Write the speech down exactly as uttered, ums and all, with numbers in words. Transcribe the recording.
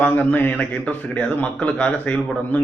வாங்கன்னு எனக்கு இன்ட்ரெஸ்ட் கிடையாது. மக்களுக்காக செயல்படணும்.